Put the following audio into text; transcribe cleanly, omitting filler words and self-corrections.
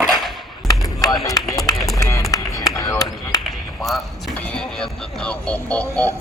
Победитель третьей четверки Дима перед ООО.